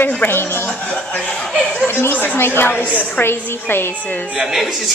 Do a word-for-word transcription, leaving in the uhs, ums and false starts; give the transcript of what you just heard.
Rainy. Denise is making all these crazy faces. Yeah, maybe she's.